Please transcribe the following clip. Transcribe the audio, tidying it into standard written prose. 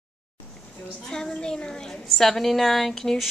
79. 79. Can you